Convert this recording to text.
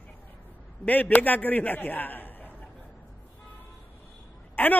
બે ભેગા કરી નાખ્યા. એનો.